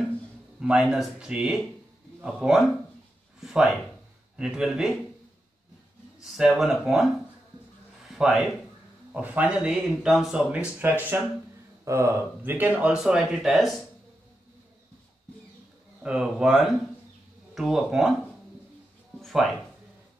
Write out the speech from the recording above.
Minus 3 upon 5, and it will be 7 upon 5. Or finally, in terms of mixed fraction, we can also write it as 1 2 upon 5.